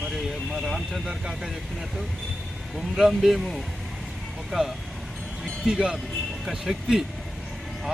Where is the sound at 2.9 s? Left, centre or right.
Centre.